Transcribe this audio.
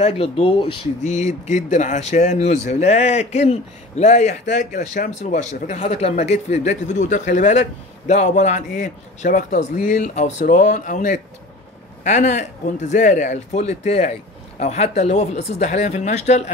للضوء الشديد جدا عشان يزهر، لكن لا يحتاج إلى الشمس المباشرة. فاكر حضرتك لما جيت في بداية الفيديو قلت لك خلي بالك ده عبارة عن إيه؟ شبك تظليل أو سيران أو نت. أنا كنت زارع الفل بتاعي أو حتى اللي هو في القصيص ده حاليا في المشتل.